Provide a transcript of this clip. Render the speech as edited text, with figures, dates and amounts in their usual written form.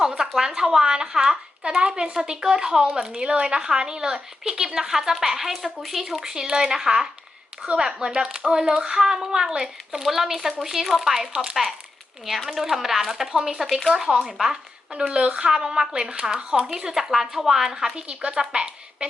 ของจากร้านชวานะคะ จะได้เป็นสติกเกอร์ทองแบบนี้เลยนะคะ นี่เลย พี่กิฟนะคะจะแปะให้สกูชี่ทุกชิ้นเลยนะคะ คือแบบเหมือนแบบเออเลอค่ามากๆเลย สมมุติเรามีสกูชี่ทั่วไปพอแปะอย่างเงี้ยมันดูธรรมดาเนาะแต่พอมีสติกเกอร์ทองเห็นปะมันดูเลอค่ามากๆเลยนะคะ ของที่ซื้อจากร้านชวานะคะ พี่กิฟก็จะแปะเป็น